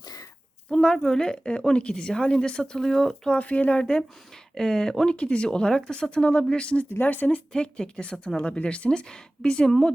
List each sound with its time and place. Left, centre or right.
0.7 s a sound: centre
0.9 s speech: centre
3.3 s speech: left
7.0 s speech: left
7.5 s speech: centre